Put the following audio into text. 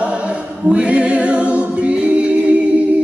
Will be.